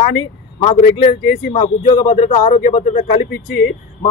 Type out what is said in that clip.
కానీ మాకు రెగ్యులర్ చేసి మాకు ఉద్యోగ భద్రత, ఆరోగ్య భద్రత కల్పించి.